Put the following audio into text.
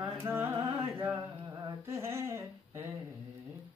याद है।